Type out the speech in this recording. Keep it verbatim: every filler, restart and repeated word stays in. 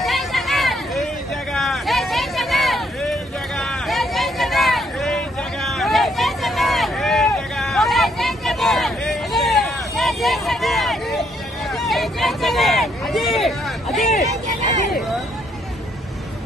జై జగన్! జై జగన్! జై జై జగన్! జై జగన్! జై జగన్! జై జగన్! జై జగన్! జై జగన్! జై జగన్! జై జగన్! అది అది.